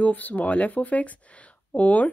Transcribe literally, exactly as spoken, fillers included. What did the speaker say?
Of small f of x or.